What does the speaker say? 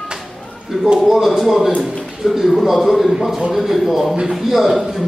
Tirhkoh Paula chuanin chutih hunah chuan inhmachhawn i ni tawh ang, mi hriat kim.